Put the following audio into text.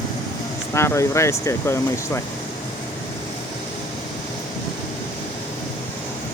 Староєврейська, якою ми йшли.